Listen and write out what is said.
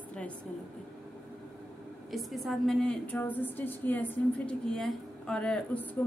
तरह इसका लुक है। इसके साथ मैंने ट्राउज़र स्टिच किया है, स्लिम फिट किया है और उसको।